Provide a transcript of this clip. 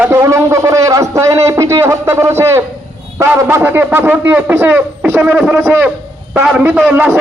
তাকে উলঙ্গ করে রাস্তায় এনে পিটিয়ে হত্যা করেছে, তার মাথাকে পাথর দিয়ে পিষে পিষে মেরে ফেলেছে, তার মৃত লাশে।